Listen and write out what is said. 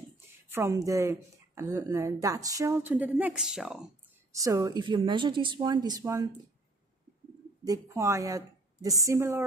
From that shell to the next shell. So if you measure this one, require the similar.